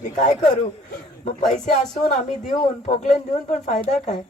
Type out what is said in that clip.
मी काय करू? मग पैसे असून आम्ही देऊन पोकलेन देऊन पण फायदा काय?